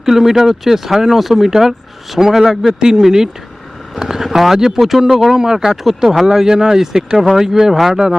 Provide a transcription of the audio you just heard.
Kilometre হচ্ছে 950 metre, সময় লাগবে 3 মিনিট। আর আজকে প্রচণ্ড গরম, আর কাজ করতে ভালো লাগছে না। এই সেক্টর 5-এর ভাড়াটা।